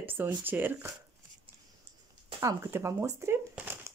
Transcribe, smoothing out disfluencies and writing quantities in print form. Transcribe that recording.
Să o încerc. Am câteva mostre.